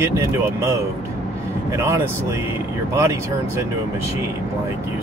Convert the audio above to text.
Getting into a mode. And honestly, your body turns into a machine. Like, you